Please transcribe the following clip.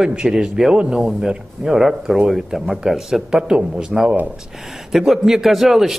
Через две он умер, у него рак крови там, оказывается, это потом узнавалось. Так вот, мне казалось,